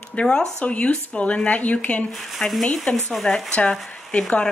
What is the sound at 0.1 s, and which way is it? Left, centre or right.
Speech, centre.